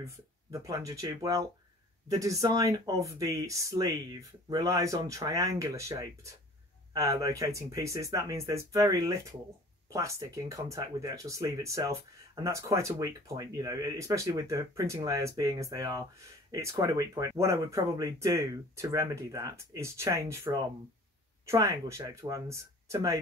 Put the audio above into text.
The plunger tube, well, the design of the sleeve relies on triangular shaped locating pieces. That means there's very little plastic in contact with the actual sleeve itself, and that's quite a weak point, you know, especially with the printing layers being as they are. It's quite a weak point. What I would probably do to remedy that is change from triangle shaped ones to maybe